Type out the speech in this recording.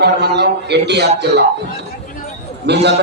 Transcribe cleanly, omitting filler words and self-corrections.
మండలం, ఎన్టీఆర్ జిల్లా. మీ జత.